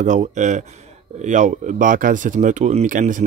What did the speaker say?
ዋጋው ያው በአካል ስትመጡ የሚቀንስ።